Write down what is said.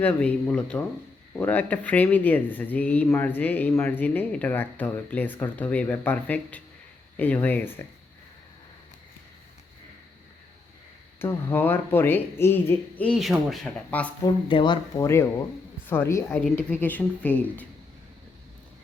এইভাবেই মূলত ওরা একটা ফ্রেমই দিয়ে দিছে যে এই মার্জিনে এটা রাখতে হবে, প্লেস করতে হবে, এবার পারফেক্ট, এই যে হয়ে গেছে। তো হওয়ার পরে এই যে এই সমস্যাটা, পাসপোর্ট দেওয়ার পরেও sorry identification failed.